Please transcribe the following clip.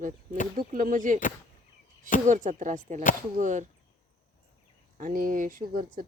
म्हणजे दुखलं म्हणजे शुगरचा त्रास त्याला, शुगर आणि शुगरचं.